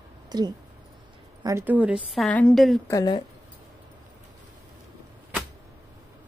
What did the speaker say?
3. அடுத்து ஒரு சாண்டில் கலர்.